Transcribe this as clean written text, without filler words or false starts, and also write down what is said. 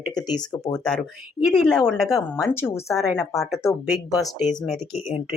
తీసుకుపోతారు. ఇది ఇలా ఉండగా మంచి హుషారైన పాటతో big boss stage మీదకి ఎంట్రీ.